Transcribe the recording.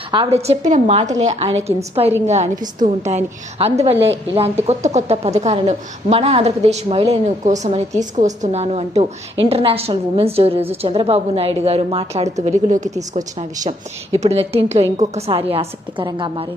ఆవిడ చెప్పిన మాటలే ఆయనకి ఇన్స్పైరింగ్గా అనిపిస్తూ ఉంటాయని, అందువల్లే ఇలాంటి కొత్త కొత్త పథకాలను మన ఆంధ్రప్రదేశ్ మహిళలను కోసమని తీసుకువస్తున్నాను అంటూ international women's day రోజు చంద్రబాబు నాయుడు గారు మాట్లాడుతూ వెలుగులోకి తీసుకొచ్చిన విషయం ఇప్పుడు నెట్టింట్లో ఇంకొకసారి ఆసక్తికరంగా మారింది.